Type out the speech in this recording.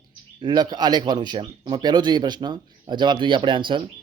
આલેખવાનું છે. એમાં પહેલો જોઈએ પ્રશ્ન, જવાબ જોઈએ આપણે આન્સર.